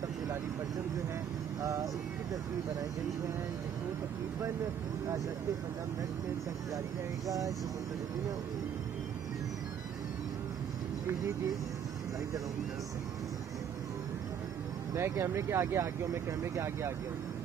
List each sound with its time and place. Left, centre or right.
1.6 s speech: right
7.2 s speech: right
15.0 s speech: right